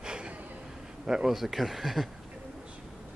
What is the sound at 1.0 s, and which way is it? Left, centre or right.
Speech, centre.